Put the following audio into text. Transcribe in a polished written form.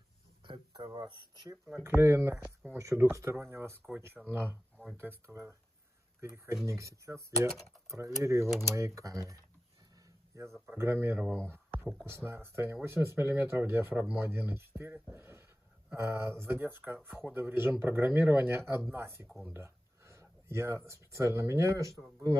Это ваш чип, наклеенный с помощью двухстороннего скотча на мой тестовый переходник. Сейчас я проверю его в моей камере. Я запрограммировал фокусное расстояние 80 мм, диафрагму 1,4. Задержка входа в режим программирования 1 секунда. Я специально меняю, чтобы было.